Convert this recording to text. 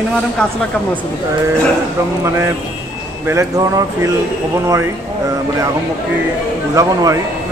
Cinema dém kasula kapé mésudun? একদম মানে বেলেগ ধৰণৰ ফিল, ক'ব নোৱাৰি, মানে agom kokki বুজাব নোৱাৰি।